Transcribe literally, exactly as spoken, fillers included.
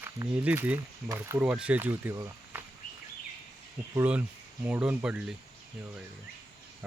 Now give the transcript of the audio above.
मेली ती, भरपूर वर्षाची होती बघा, उपळून मोडून पडली. हे बघा इकडे.